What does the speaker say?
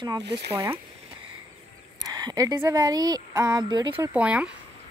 Of this poem. It is a very beautiful poem.